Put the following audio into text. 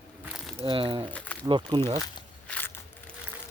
লটকন গাছ।